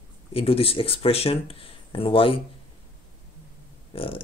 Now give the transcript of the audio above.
into this expression, and y.